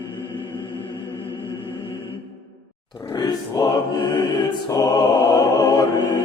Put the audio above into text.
Три славні царі.